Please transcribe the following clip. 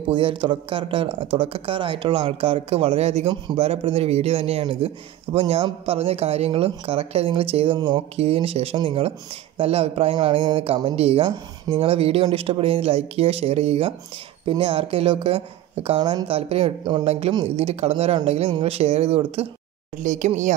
പുതിയ തുടക്കക്കാരായിട്ടുള്ള ആൾക്കാർക്ക് വളരെയധികം ഉപകാരപ്പെടുന്നൊരു വീഡിയോ തന്നെയാണിത്. അപ്പോൾ ഞാൻ പറഞ്ഞ കാര്യങ്ങൾ കറക്റ്റായി നിങ്ങൾ ചെയ്തൊന്ന് നോക്കിയതിന് ശേഷം നിങ്ങൾ നല്ല അഭിപ്രായങ്ങളാണെങ്കിൽ നിങ്ങൾ കമൻറ്റ് ചെയ്യുക. നിങ്ങളെ വീഡിയോ കണ്ട് ഇഷ്ടപ്പെടുകയെങ്കിൽ ലൈക്ക് ചെയ്യുക, ഷെയർ ചെയ്യുക. പിന്നെ ആർക്കെങ്കിലുമൊക്കെ കാണാൻ താല്പര്യം ഉണ്ടെങ്കിലും ഇതിൽ കടന്നു വരാനുണ്ടെങ്കിലും നിങ്ങൾ ഷെയർ ചെയ്ത് കൊടുത്ത് അതിലേക്കും ഈ.